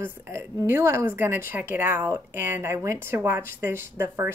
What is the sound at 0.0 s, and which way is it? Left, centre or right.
Speech, right.